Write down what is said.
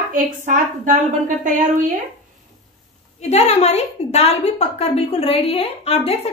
एक साथ दाल बनकर तैयार हुई है। इधर हमारी दाल भी पककर बिल्कुल रेडी है। आप देख सकते।